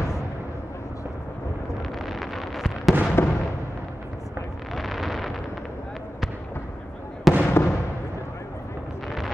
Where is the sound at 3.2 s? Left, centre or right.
Left.